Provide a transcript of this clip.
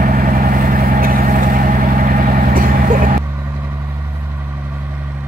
(no speech)